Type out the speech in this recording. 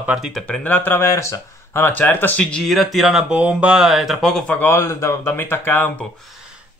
Partita, prende la traversa, a una certa si gira, tira una bomba e tra poco fa gol da metà campo.